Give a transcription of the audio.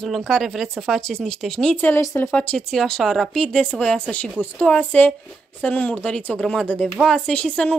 În care vreți să faceți niște șnițele și să le faceți așa rapide, să vă iasă și gustoase, să nu murdăriți o grămadă de vase și să nu